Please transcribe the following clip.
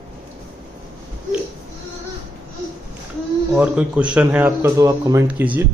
और कोई क्वेश्चन है आपका तो आप कमेंट कीजिए।